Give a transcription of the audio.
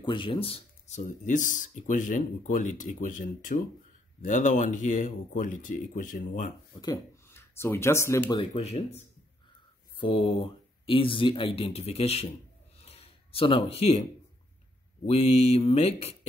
Equations. So this equation, we call it equation 2. The other one here, we call it equation 1. Okay, so we just label the equations for easy identification. So now here, we make